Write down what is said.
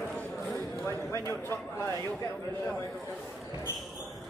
When you're top player, you'll get them yourself.